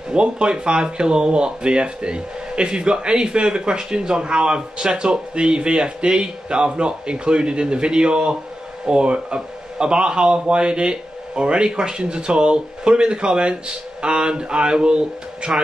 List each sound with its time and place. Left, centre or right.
0.1 s speech: right